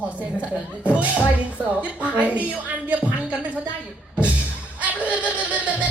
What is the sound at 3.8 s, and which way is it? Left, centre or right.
Music, centre.